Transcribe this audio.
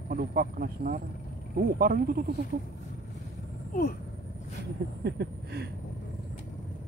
Madupak kena senar. Tuh, parah itu tuh.